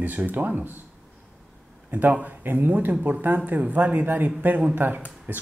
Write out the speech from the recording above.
18 anos. Então, é muito importante validar e perguntar.